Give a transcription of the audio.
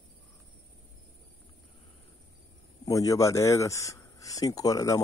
Bom dia, Badegas. 5 horas da manhã.